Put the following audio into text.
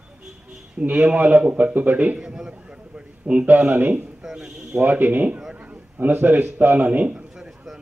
నియమాలకు కట్టుబడి ఉంటానని, వాటిని అనుసరిస్తానని.